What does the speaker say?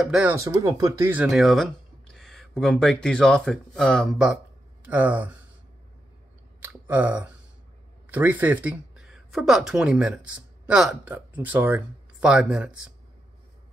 Down, so we're going to put these in the oven. We're going to bake these off at about 350 for about 20 minutes. I'm sorry, 5 minutes.